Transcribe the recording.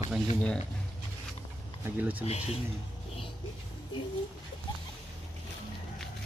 Juga lagi lucu-lucunya.